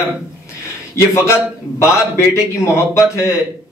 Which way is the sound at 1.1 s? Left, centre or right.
Left.